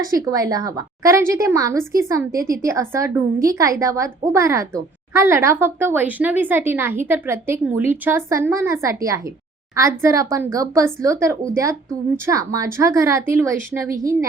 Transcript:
शिकवायला हवा. कारण जिथे माणुसकी संपते तिथे असा ढोंगी कायदावाद उभा राहतो. हा लढा फक्त वैष्णवीसाठी नाही, तर प्रत्येक मुलीच्या सन्मानासाठी आहे. आज जर आपण गप बसलो तर उद्या तुमच्या माझ्या घरातील वैष्णवीही.